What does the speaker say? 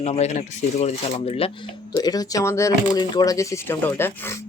আমরা এখানে একটা সিল করে দিচ্ছি আলহামদুলিল্লাহ। তো এটা হচ্ছে আমাদের মূল ইনকিউবেটর যে সিস্টেমটা ওটা।